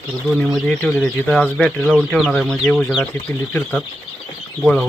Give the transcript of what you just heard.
तर दोन्हीमध्ये ठेवलेले आहेत. इथं आज बॅटरी लावून ठेवणार आहे, म्हणजे उजेडात ही पिल्ली फिरतात गोळा.